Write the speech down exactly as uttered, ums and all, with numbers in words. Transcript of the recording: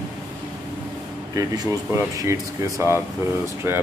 टेटी shoes पर आप sheets के साथ स्ट्रैप।